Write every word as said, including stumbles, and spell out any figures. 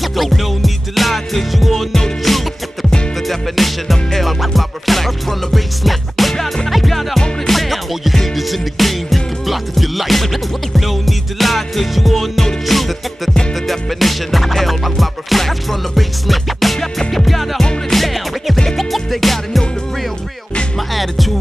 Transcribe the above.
No need to lie, cause you all know the truth. The definition of L, I reflect. From the basement. Gotta, gotta hold it down. All your haters in the game, you can block if you like. No need to lie, cause you all know the truth. The, the, the definition of L, I reflect. From the basement. Gotta hold it down. They gotta know the real. My attitude.